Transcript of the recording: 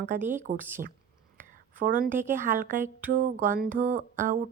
দিয়েই করছি। ফোড়ন থেকে হালকা একটু গন্ধ।